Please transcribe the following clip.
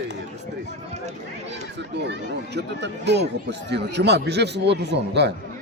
Быстріше. Це довго, Ром, чого ти так довго постійно? Чумак, біжи в свободну зону, дай.